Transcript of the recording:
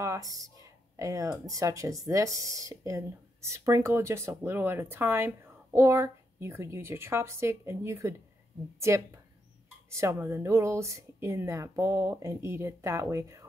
Sauce, such as this, and sprinkle just a little at a time, or you could use your chopstick and you could dip some of the noodles in that bowl and eat it that way.